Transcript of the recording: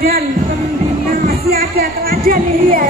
Dan pembina siaga teladan ini. Iya.